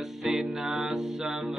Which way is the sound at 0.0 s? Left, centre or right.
Centre.